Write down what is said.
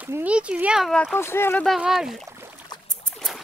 Mimi, tu viens, on va construire le barrage.